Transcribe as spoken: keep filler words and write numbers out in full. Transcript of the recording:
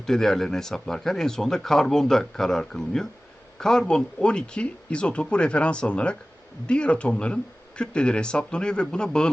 Kütle değerlerini hesaplarken en sonunda karbonda karar kılınıyor. Karbon on iki izotopu referans alınarak diğer atomların kütleleri hesaplanıyor ve buna bağlı.